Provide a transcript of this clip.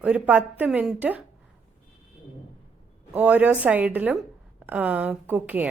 ഒരു 10 മിനിറ്റ് ഓരോ സൈഡിലും കുക്ക് ചെയ്യണം.